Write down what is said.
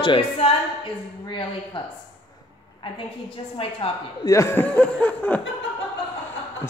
Your son is really close. I think he just might top you. Yeah.